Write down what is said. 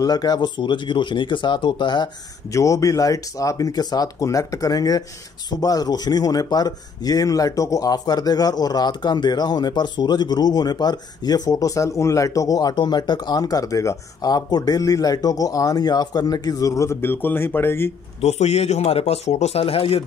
है वो सूरज की रोशनी के साथ होता है। जो भी लाइट्स आप इनके साथ कनेक्ट करेंगे, सुबह रोशनी होने पर ये इन लाइटों को ऑफ कर देगा और रात का अंधेरा होने पर, सूरज गुरूब होने पर ये फोटोसेल उन लाइटों को ऑटोमेटिक ऑन कर देगा। आपको डेली लाइटों को ऑन या ऑफ करने की ज़रूरत बिल्कुल नहीं पड़ेगी। दोस्तों ये जो हमारे पास फोटोसेल है ये